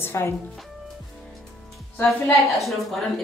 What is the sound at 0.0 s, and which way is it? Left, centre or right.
Speech, left.